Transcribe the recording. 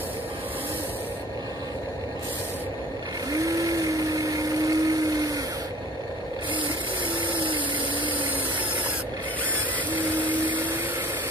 (no speech)